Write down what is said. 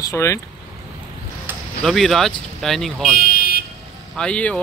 Restaurant Raviraj dining hall. आइए।